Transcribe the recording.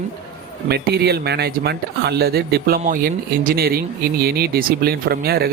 Material management அல்லது diploma in engineering in any discipline from a.